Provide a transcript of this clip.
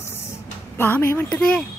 పాము ఏమంటది?